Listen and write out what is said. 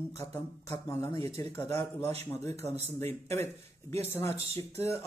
katmanlarına yeteri kadar ulaşmadığı kanısındayım. Evet, bir sanatçı çıktı.